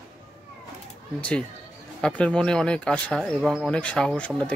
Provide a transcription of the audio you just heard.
জি, আপনার মনে অনেক আশা এবং অনেক সাহস আমরা।